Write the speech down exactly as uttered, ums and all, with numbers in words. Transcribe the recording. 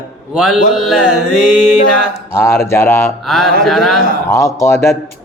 ওয়াল্লাযীনা আর যারা আর যারা আকাদাত।